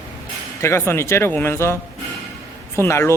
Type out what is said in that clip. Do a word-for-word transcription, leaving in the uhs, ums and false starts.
대각선이 째려보면서 손 날로.